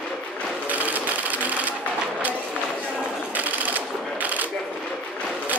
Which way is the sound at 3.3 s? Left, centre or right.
Right.